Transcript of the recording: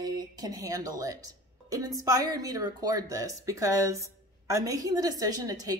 can handle it. It inspired me to record this because I'm making the decision to take